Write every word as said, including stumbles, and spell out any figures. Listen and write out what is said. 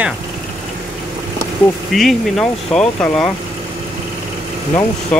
Ficou firme, não solta lá, ó. Não solta.